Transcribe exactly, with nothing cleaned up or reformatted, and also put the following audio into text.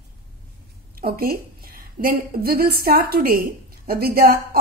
Okay, then we will start today with the